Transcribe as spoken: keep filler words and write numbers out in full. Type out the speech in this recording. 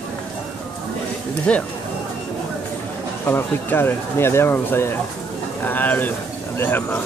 Vi får se. Ifall han skickar meddelanden och säger: "Är du, jag blir hemma."